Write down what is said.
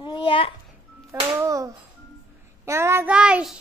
Ya. Tuh. Nyala guys.